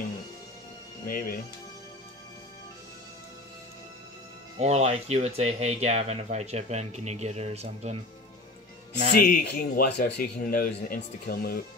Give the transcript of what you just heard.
Maybe. Or like you would say, hey Gavin, if I chip in, can you get it or something? Seeking, what's up? Seeking those an insta-kill move.